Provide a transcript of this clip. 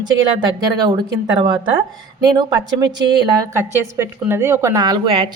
మంచిగా ఇలా దగ్గరగా ఉడికిన తర్వాత నేను పచ్చిమిర్చి ఇలా కట్ చేసి పెట్టుకున్నది ఒక 4 యాడ్.